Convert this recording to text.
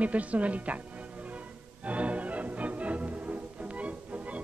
Personalità.